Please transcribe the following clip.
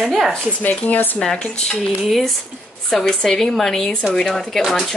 And yeah, she's making us mac and cheese. So we're saving money so we don't have to get lunch.